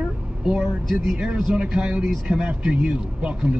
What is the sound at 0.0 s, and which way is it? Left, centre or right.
Vehicle, centre.